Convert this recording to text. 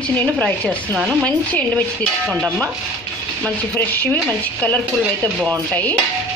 నేను ఫ్రై చేస్తున్నాను. మంచి ఎండుమిర్చి తీసుకోండి అమ్మా, మంచి ఫ్రెష్వి, మంచి కలర్ఫుల్ అయితే బాగుంటాయి.